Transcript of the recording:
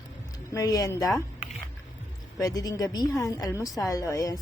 Merienda. Pwede din gabihan, almusal. O ayan.